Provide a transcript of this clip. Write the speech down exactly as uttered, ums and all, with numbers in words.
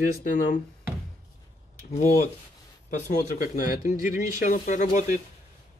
Известное нам. Вот. Посмотрим, как на этом дерьмище оно проработает.